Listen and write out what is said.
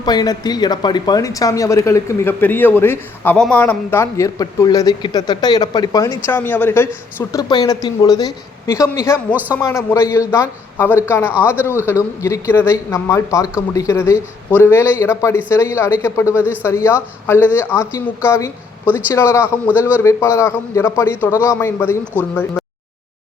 பயணத்தில் எடப்பாடி பழனிசாமி அவர்களுக்கு மிகப்பெரிய ஒரு அவமானம்தான் ஏற்பட்டுள்ளது. கிட்டத்தட்ட எடப்பாடி பழனிசாமி அவர்கள் சுற்றுப்பயணத்தின் பொழுது மிக மிக மோசமான முறையில்தான் அவருக்கான ஆதரவுகளும் இருக்கிறதை நம்மால் பார்க்க முடிகிறது. ஒருவேளை எடப்பாடி சிறையில் அடைக்கப்படுவது சரியா அல்லது அதிமுகவின் பொதுச் செயலாளராகவும் முதல்வர் வேட்பாளராகவும் எடப்பாடி தொடரலாமா என்பதையும் கூறுங்கள்.